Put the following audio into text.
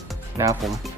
นะครับผม